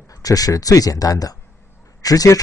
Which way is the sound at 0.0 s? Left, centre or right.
Left.